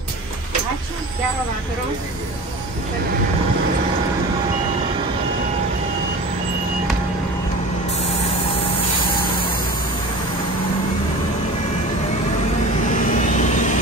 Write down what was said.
Ačiū, gero vakaro.